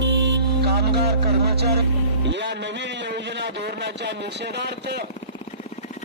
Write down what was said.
कामगार कर्मचारी या नवीन योजना धोरणाच्या निषेधार्थ.